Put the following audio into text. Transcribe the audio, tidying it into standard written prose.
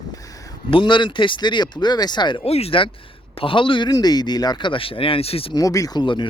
Bunların testleri yapılıyor vesaire. O yüzden pahalı ürün de iyi değil arkadaşlar. Yani siz mobil kullanıyorsunuz.